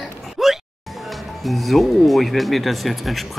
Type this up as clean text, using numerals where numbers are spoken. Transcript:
So, ich werde mir das jetzt entsprechend.